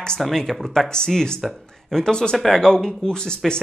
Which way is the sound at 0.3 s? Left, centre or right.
Centre.